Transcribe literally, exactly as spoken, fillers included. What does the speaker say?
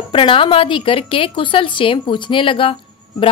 प्रणाम आदि करके कुशल क्षेम पूछने लगा।